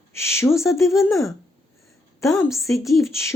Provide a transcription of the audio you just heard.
Що за дивина? Там сидів.